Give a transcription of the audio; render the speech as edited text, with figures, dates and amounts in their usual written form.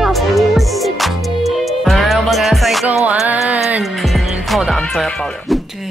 Everyone in the team. 来，我们给它塞个完，看我的暗疮要爆了。对。